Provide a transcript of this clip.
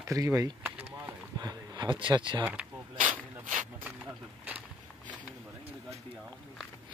भाई। अच्छा अच्छा।